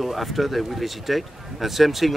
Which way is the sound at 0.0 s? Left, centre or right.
Centre.